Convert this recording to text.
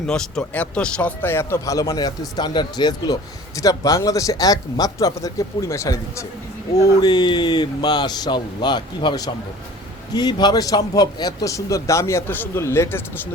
নষ্ট, এত সস্তা, এত ভালো মানের, এত স্ট্যান্ডার্ড ড্রেসগুলো, যেটা বাংলাদেশে একমাত্র আপনাদেরকে পূর্ণিমা শাড়ি দিচ্ছে। ওরে মাশাল্লাহ, কিভাবে সম্ভব, কিভাবে সম্ভব এত সুন্দর দামি, এত সুন্দর লেটেস্ট, এত সুন্দর।